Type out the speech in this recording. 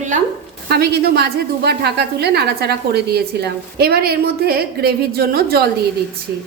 আমি কিন্তু মাঝে দুবার ঢাকা তুলে নাড়াচাড়া করে দিয়েছিলাম। এবার এর মধ্যে গ্রেভির জন্য জল দিয়ে দিচ্ছি।